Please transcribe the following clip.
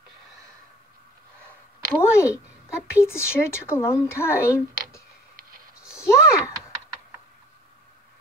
Boy, that pizza sure took a long time. Yeah.